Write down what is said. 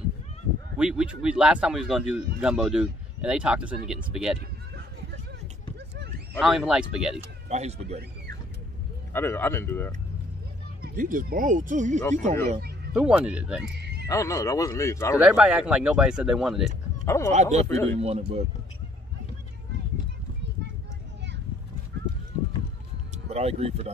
We last time we was going to do gumbo, dude, and they talked us into getting spaghetti. I don't even like spaghetti. I hate spaghetti. I didn't do that. He just bold too. You talking about? Who wanted it then? I don't know. That wasn't me. So I don't Because everybody acting like nobody said they wanted it. I don't want. I definitely didn't want it, but I agree for that.